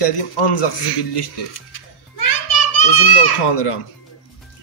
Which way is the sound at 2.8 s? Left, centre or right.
Left.